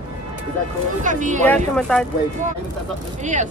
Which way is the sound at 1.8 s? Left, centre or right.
Centre.